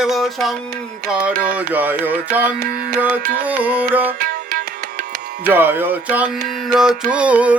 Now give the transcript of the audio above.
Shankar Joy Chandrachur, Joy Chandrachur.